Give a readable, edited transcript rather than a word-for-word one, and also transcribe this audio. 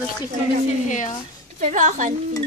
Das kriegt ein bisschen her. Ich will auch ein.